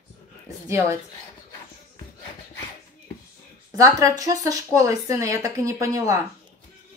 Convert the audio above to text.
Сделать. Завтра что со школой сына, я так и не поняла.